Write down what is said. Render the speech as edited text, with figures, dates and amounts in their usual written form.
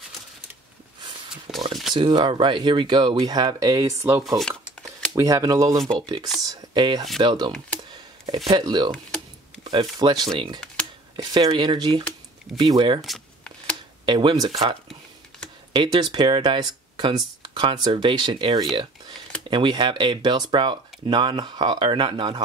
4, 2. All right, here we go. We have a Slowpoke. We have an Alolan Vulpix, a Beldum, a Petlil, a Fletchling, a Fairy Energy, Beware, a Whimsicott, Aether's Paradise Conservation Area, and we have a Bellsprout non-holo.